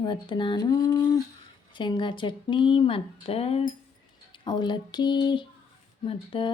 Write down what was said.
ಇವತ್ತು ನಾನು ಶೇಂಗಾ ಚಟ್ನಿ ಮತ್ತು ಅವಲಕ್ಕಿ ಮತ್ತು.